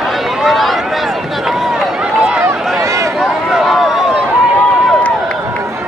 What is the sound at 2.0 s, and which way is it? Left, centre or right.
Run, centre.